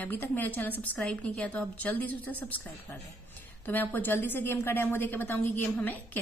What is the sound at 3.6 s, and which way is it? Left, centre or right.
A woman's voice, left.